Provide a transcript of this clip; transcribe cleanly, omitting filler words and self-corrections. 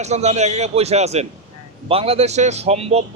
আসলাম জানি একা একা পয়সা আছেন। বাংলাদেশে সম্ভব।